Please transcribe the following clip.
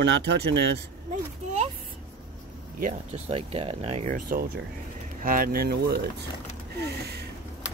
We're not touching this. Like this? Yeah, just like that. Now you're a soldier hiding in the woods.